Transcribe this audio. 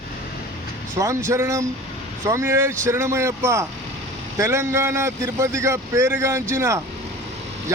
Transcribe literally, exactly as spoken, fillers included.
స్వామి శరణం, స్వామి శరణమయ్యప్ప. తెలంగాణ తిరుపతిగా పేరుగాంచిన.